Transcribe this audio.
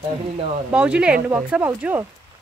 भाउजूले हेर्नु भएको छ भाउजू?